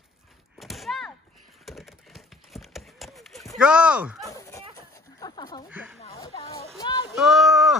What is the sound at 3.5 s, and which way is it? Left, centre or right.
Speech, centre.